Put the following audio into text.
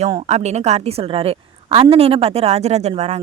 அப்படின்னு கார்த்தி சொல்றாரு. அந்த நேரம் பார்த்து ராஜராஜன் வராங்க.